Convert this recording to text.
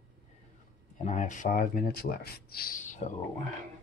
And I have 5 minutes left, so.